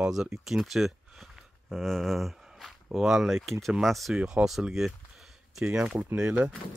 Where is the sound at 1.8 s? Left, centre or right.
Centre.